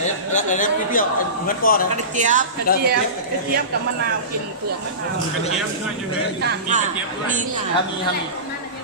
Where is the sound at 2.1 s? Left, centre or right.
Right.